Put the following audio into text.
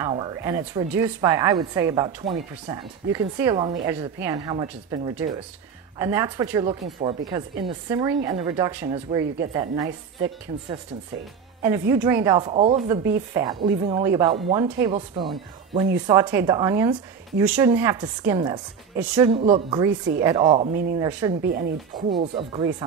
Hour, and it's reduced by, I would say, about 20%. You can see along the edge of the pan how much it's been reduced. And that's what you're looking for, because in the simmering and the reduction is where you get that nice thick consistency. And if you drained off all of the beef fat, leaving only about 1 tablespoon when you sauteed the onions, you shouldn't have to skim this. It shouldn't look greasy at all, meaning there shouldn't be any pools of grease.